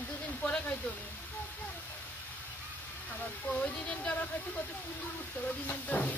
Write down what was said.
দুদিন পরে খাইতে হবে। আবার ওই দিনটা আবার খাইতে কত সুন্দর উঠছে, ওই দিনটা।